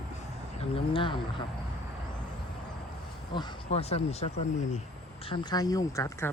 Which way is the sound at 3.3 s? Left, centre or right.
Centre.